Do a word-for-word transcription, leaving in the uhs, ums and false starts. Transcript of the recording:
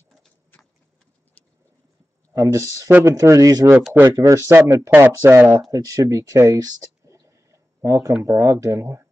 I'm just flipping through these real quick. If there's something that pops out, it should be cased. Malcolm Brogdon.